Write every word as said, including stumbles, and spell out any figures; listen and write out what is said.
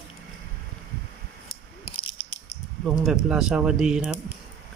ลงแบบราชาวดีนะครับ